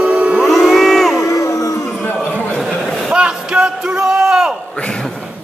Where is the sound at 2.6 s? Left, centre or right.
Centre.